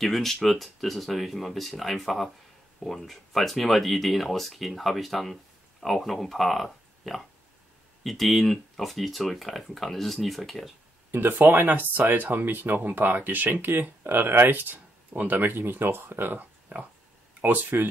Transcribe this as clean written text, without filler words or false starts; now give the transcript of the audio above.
gewünscht wird. Das ist natürlich immer ein bisschen einfacher. Und falls mir mal die Ideen ausgehen, habe ich dann auch noch ein paar, ja, Ideen, auf die ich zurückgreifen kann. Es ist nie verkehrt. In der Vorweihnachtszeit haben mich noch ein paar Geschenke erreicht und da möchte ich mich noch ausführlich